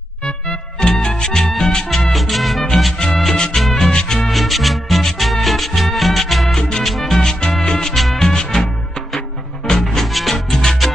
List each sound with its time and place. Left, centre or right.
0.2 s music: centre
1.4 s music: centre
4.3 s music: centre
7.2 s music: centre
7.9 s music: centre
8.3 s music: centre
9.8 s music: centre